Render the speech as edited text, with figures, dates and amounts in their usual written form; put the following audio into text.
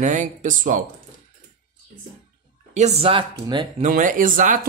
Né, pessoal? Exato, né? Não é exato.